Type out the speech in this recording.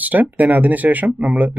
Then അതിനുശേഷം നമ്മൾ